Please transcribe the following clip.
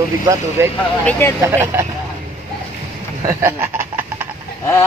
Tubig ba? Tubig? Tubig yan, tubig.